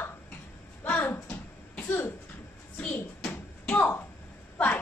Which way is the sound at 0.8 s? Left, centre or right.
Left.